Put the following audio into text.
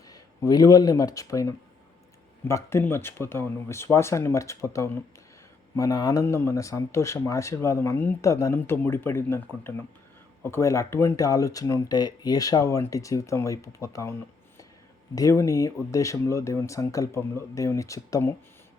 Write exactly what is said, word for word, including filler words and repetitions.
విలువల్ని మర్చిపోయినాం, భక్తిని మర్చిపోతా ఉన్నాం, విశ్వాసాన్ని మర్చిపోతా ఉన్నాం. మన ఆనందం, మన సంతోషం, ఆశీర్వాదం అంతా ధనంతో ముడిపడి ఉంది అనుకుంటున్నాం. ఒకవేళ అటువంటి ఆలోచన ఉంటే ఏశావు వంటి జీవితం వైపు పోతా ఉన్నాం. దేవుని ఉద్దేశంలో, దేవుని సంకల్పంలో, దేవుని చిత్తము.